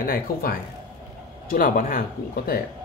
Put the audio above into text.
Cái này không phải chỗ nào bán hàng cũng có thể.